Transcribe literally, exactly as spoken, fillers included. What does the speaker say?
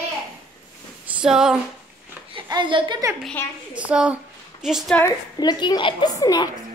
So, And look at their pants. So just start looking at the snacks.